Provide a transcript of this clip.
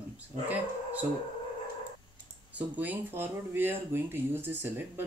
Okay, so going forward we are going to use this select, but